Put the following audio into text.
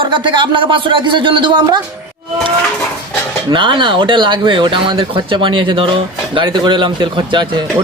সরকার থেকে আপনাকে 500 টাকা কিসের জন্য দেবো আমরা? না না, ওটা লাগবে, ওটা আমাদের খরচা পানি আছে, ধরো গাড়িতে করে এলাম, তেল খরচা আছে।